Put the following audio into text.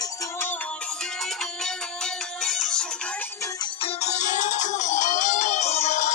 عندنا.